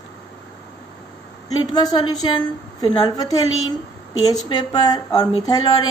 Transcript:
Litmus solution, phenolphthalein, pH paper और methyl orange.